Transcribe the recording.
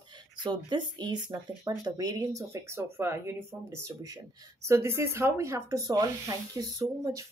So this is nothing but the variance of x of uniform distribution. So this is how we have to solve. Thank you so much.